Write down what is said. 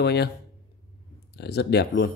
Các bác nhá. Đấy, rất đẹp luôn.